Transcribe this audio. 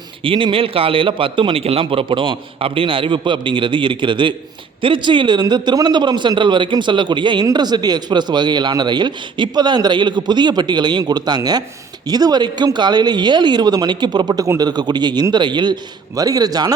இனிமேல் காலையில் 10 மணிக்கெல்லாம் புறப்படும் அப்படின்னு அறிவிப்பு அப்படிங்கிறது இருக்கிறது. திருச்சியிலிருந்து திருவனந்தபுரம் சென்ட்ரல் வரைக்கும் செல்லக்கூடிய இன்டர்சிட்டி எக்ஸ்பிரஸ் வகையிலான ரயில் இப்போ தான் இந்த ரயிலுக்கு புதிய பெட்டிகளையும் கொடுத்தாங்க. இதுவரைக்கும் காலையில் 7:20 மணிக்கு புறப்பட்டு கொண்டிருக்கக்கூடிய இந்த ரயில் வருகிற